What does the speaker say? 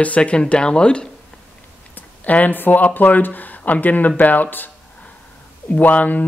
Second download. And for upload, I'm getting about 1